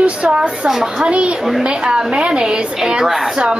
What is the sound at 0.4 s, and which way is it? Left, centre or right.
Speech, centre.